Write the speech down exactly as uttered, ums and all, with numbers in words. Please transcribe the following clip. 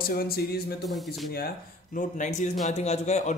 Seven series में तो भाई किसी को नहीं आया, note nine series में I think आ चुका है। और।